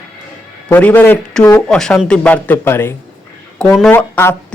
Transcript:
পরিবারে একটু অশান্তি বাড়তে পারে। কোনো আত্মীয়।